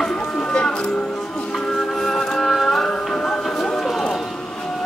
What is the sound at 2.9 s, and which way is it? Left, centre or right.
Music, centre.